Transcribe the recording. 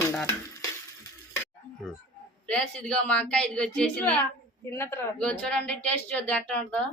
ఉండాలి. ఫ్రెండ్స్, ఇదిగో మా అక్క ఇదిగో చేసింది. తిన్న తర్వాత ఇదిగో చూడండి, టేస్ట్ చూద్దాం ఎట్లా ఉంటుందో.